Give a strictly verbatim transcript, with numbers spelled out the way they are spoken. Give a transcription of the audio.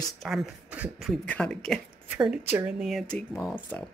I'm, we've got to get furniture in the antique mall. So.